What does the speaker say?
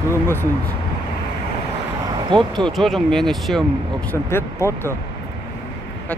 그 무슨 보트 조종 면허 시험 없음 보트.